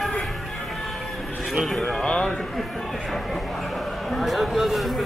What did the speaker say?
아.